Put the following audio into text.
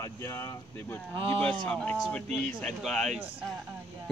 They would give us some expertise, advice.